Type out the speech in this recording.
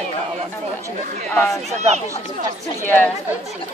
Car, unfortunately. The buses are rubbish and the taxis are very expensive.